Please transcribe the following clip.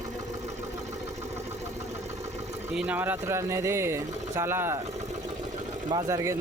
ఈ నవరాత్రులు అనేది చాలా బాగా జరిగింది.